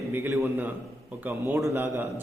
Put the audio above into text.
మిగిలి ఉన్న ఒక మోడులాగా.